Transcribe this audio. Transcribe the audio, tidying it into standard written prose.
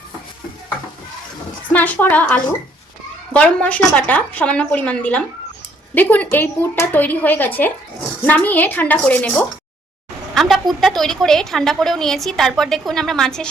Smash করা আলু, গরম মশলা বাটা সামান্য পরিমাণ দিলাম। দেখুন এই পুরটা তৈরি হয়ে গেছে, নামিয়ে ঠান্ডা করে নেব। আমরা পুরটা তৈরি করে ঠান্ডা করেও নিয়েছি। তারপর দেখুন আমরা মাছের